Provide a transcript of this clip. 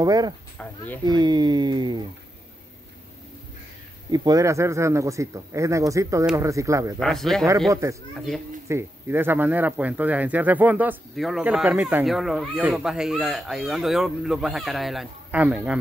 Ver. Así es. Y poder hacer ese negocito de los reciclables, ¿verdad? Recoger botes. Así es. Sí, y de esa manera, pues entonces agenciarse fondos que le permitan. Dios los va a seguir ayudando, Dios los va a sacar adelante. Amén, amén.